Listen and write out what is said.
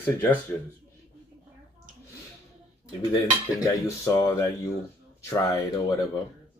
Suggestions. If there's anything that you saw that you tried or whatever.